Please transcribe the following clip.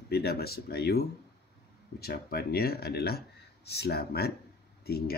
Tapi dalam bahasa Melayu, ucapannya adalah selamat tinggal.